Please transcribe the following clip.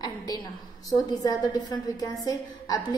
antenna. So these are the different, we can say, applications.